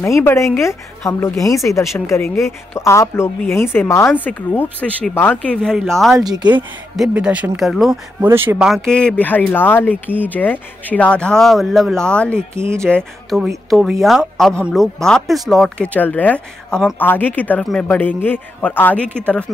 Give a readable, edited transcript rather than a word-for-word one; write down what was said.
नहीं बढ़ेंगे, हम लोग यहीं से ही दर्शन करेंगे। तो आप लोग भी यहीं से मानसिक रूप से श्री बांके बिहारी लाल जी के दिव्य दर्शन कर लो। बोलो श्री बांके बिहारी लाल की जय, श्री राधा वल्लभ लाल की जय। तो भैया अब हम लोग वापस लौट के चल रहे हैं। अब हम आगे की तरफ में बढ़ेंगे और आगे की तरफ।